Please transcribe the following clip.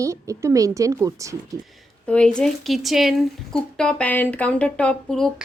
একটু মেনটেন করছি। তো এই যে kitchen, cooktop and counter top পুরো।